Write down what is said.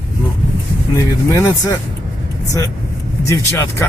Ну, не від мене це дівчатка.